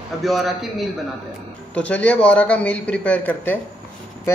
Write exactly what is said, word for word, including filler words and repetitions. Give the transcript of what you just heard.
अभी औरा की मील बनाते हैं। तो चलिए अब औरा का मील प्रिपेयर करते हैं।